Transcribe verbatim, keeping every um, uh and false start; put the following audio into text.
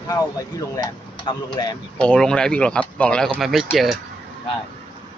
เข้าไปที่โรงแรมทำโรงแรมอีก โอ้โรงแรมอีกเหรอครับ บอกแล้วทำไมไม่เจอ ใช่